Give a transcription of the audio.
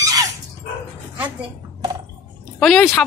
হাত দে। উনি ওই।